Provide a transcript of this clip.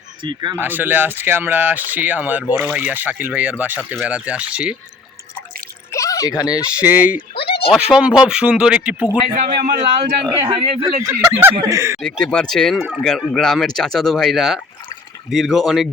আসলে আজকে আমরা আসছি আমার বড় ভাইয়া শাকিল ভাইয়ার বাসাতে বেড়াতে আসছি। এখানে সেই অসম্ভব সুন্দর একটি পুকুর। আমি আমার লাল জানকে হারিয়ে ফেলেছি। দেখতে পারছেন গ্রামের চাচাতো ভাইরা দীর্ঘ অনেক।